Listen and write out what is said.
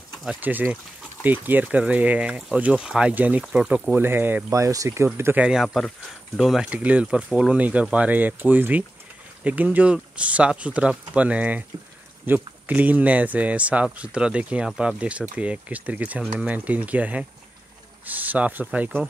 अच्छे से take care कर रहे हैं। और जो हाइजेनिक प्रोटोकॉल है, बायोसिक्योरिटी तो खैर यहाँ पर डोमेस्टिक लेवल पर फॉलो नहीं कर पा रहे हैं कोई भी, लेकिन जो साफ़ सुथरापन है, जो क्लीननेस है, साफ़ सुथरा, देखिए यहाँ पर आप देख सकते हैं किस तरीके से हमने मेंटेन किया है साफ़ सफाई को।